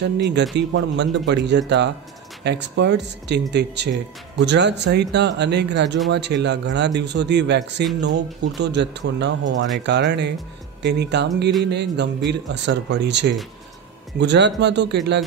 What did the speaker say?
ની ગતિ પણ મંદ પડી જતા એક્સપર્ટ્સ ચિંતિત છે. ગુજરાત સહિતના અનેક રાજ્યોમાં છેલ્લા ઘણા દિવસોથી વેક્સિનનો પૂરતો જથ્થો ન હોવાને કારણે તેની કામગીરીને ગંભીર અસર પડી છે. ગુજરાતમાં તો કેટલાક